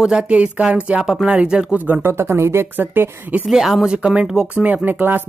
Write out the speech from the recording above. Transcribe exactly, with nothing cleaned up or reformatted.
हो जाती है, इस कारण से आप अपना रिजल्ट कुछ घंटों तक नहीं देख सकते। इसलिए आप मुझे कमेंट बॉक्स में अपने क्लास।